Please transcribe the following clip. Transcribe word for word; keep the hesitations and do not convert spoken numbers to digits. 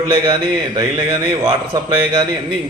రోడ్లే కానీ, డ్రైన్లే కానీ, water supply కానీ అన్నీ.